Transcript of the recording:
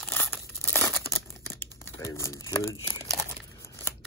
Aaron Judge.